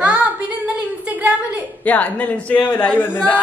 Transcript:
പിന്നെ ഇന്നലെ ഇൻസ്റ്റാഗ്രാമില് ഇന്നലെ ഇൻസ്റ്റാഗ്രാമിൽ ലൈവ് വന്നിട്ടുണ്ട്.